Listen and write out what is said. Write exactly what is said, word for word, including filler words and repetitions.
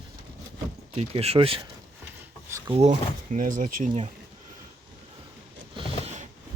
Тільки щось скло не зачиня.